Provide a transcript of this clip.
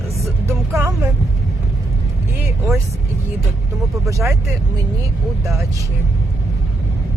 З думками. І ось їду. Тому побажайте мені удачі.